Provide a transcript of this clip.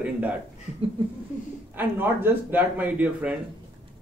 In that. And not just that, my dear friend.